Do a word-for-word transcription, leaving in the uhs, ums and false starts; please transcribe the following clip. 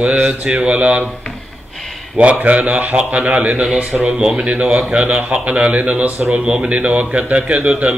والأرض. وكان حقا علينا نصر المؤمنين وكان حقا علينا نصر المؤمنين وتكاد.